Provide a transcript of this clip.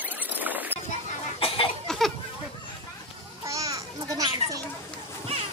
Kaya magenaan sing.